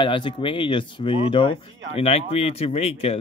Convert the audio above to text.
That's the greatest, Rito, and I agree to make it.